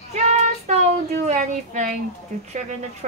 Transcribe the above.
Just don't do anything to trip in the